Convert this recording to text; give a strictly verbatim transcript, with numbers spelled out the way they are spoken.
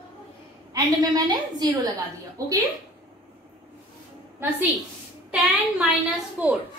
And में मैंने zero लगा दिया। Okay, now see ten minus four.